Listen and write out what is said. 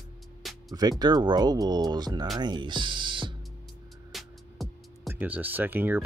Victor Robles, nice. I think it's a second-year